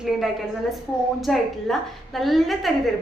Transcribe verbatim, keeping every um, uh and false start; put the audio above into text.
ഇഡ്ഡലി ഉണ്ടാക്കിയാലും നല്ല സ്പോഞ്ചായിട്ടുള്ള നല്ല തരി.